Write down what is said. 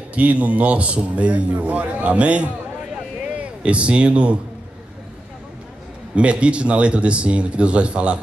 Aqui no nosso meio. Amém? Esse hino, medite na letra desse hino, que Deus vai falar.